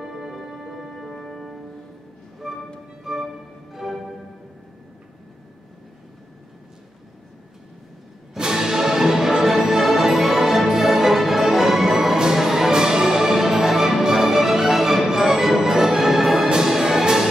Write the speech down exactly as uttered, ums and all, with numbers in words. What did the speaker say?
(no speech)